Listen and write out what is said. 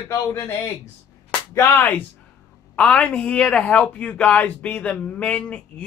Golden eggs. Guys, I'm here to help you guys be the men.